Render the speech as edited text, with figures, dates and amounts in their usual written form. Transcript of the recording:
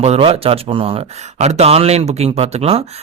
ரூபா சார்ஜ் பண்ணுவாங்க. அடுத்து ஆன்லைன் புக்கிங் பார்த்துக்கலாம்.